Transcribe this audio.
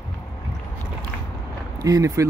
And if we